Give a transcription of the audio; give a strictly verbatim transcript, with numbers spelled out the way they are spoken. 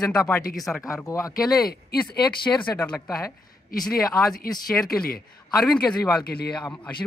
जनता party की सरकार को अकेले इस एक शेर से डर लगता है, इसलिए आज इस शेर के लिए, अरविंद केजरीवाल के लिए हम आशीर्वाद।